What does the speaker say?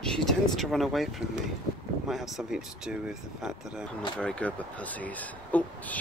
She tends to run away from me. It might have something to do with the fact that I'm not very good with pussies. Oh,